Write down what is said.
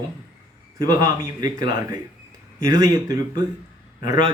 சிவகாமியும் இருக்கிறார்கள். இருதய துடிப்பு நடராஜ.